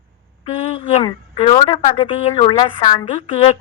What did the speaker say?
PN road பகுதியில் உள்ள சாந்தி.